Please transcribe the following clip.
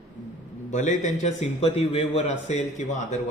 भले त्यांच्या सिंपती वेववर असेल किंवा अदरवाईज.